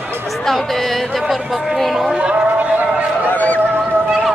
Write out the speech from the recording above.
Stau de vorbă cu unul.